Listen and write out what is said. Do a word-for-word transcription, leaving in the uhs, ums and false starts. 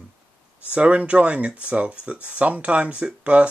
so enjoying itself that sometimes it bursts.